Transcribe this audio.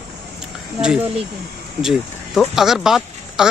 जी। नरदोली के। जी, तो अगर बात।